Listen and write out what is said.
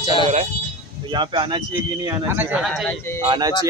अच्छा लग रहा है। तो यहाँ पे आना चाहिए कि नहीं आना चाहिए? आना चाहिए। आना चाहिए।